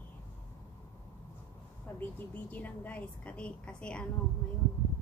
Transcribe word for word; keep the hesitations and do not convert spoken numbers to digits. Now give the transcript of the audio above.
Pa-B G B G lang guys, kasi, kasi ano, ngayon.